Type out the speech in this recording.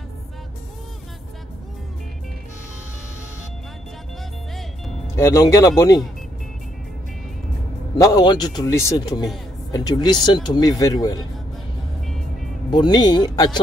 Naongea na Boni. Now I want you to listen to me and you listen to me very well. Boni, acha.